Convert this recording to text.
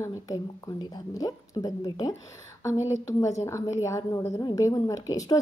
ಆಮೇಲೆ ಕೈ ಮುಕ್ಕೊಂಡಿದ್ದಾದಮೇಲೆ ಬಂದುಬಿಟ್ಟೆ. ಆಮೇಲೆ ತುಂಬ ಜನ, ಆಮೇಲೆ ಯಾರು ನೋಡಿದ್ರು ಬೇವಿನ ಮರಕ್ಕೆ ಎಷ್ಟೋ.